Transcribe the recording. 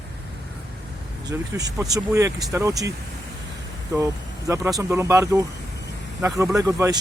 Jeżeli ktoś potrzebuje jakichś staroci, to zapraszam do Lombardu na Chrobrego.